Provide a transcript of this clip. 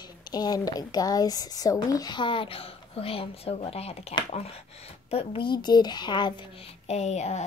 And guys, so we had, okay, I'm so glad I had the cap on. But we did have a